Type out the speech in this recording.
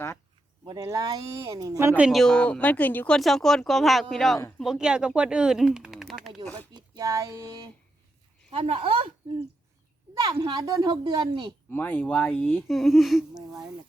บ่ได้ไล่อันนี้นะ มันขึ้นอยู่คนสองคนความหักพี่น้องบ่เกี่ยวกับคนอื่น มันก็อยู่กับจิตใจ ท่านว่าเออ ด้ามหาเดือน6 เดือนนี่ ไม่ไหว ไม่ไหวแล้ว